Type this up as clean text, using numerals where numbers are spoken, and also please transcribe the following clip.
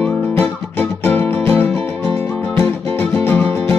(no speech)